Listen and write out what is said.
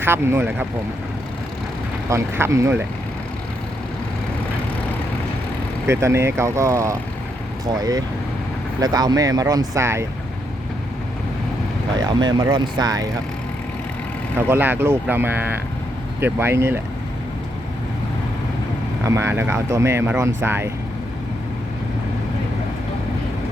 ค่ำนู่นแหละครับผม ตอนค่ำนู่นแหละ คือตอนนี้เขาก็ถอยแล้วก็เอาแม่มาร่อนทราย ถอยเอาแม่มาร่อนทรายครับ เขาก็ลากลูกเรามาเก็บไว้งี้แหละ เอามาแล้วก็เอาตัวแม่มาร่อนทราย